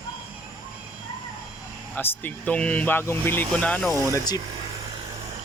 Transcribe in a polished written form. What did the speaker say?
Astig tong bagong bili ko na ano, na jeep.